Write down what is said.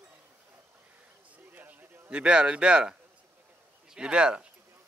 Libera, libera. Libera.